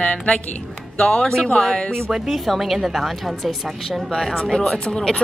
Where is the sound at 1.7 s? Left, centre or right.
Left.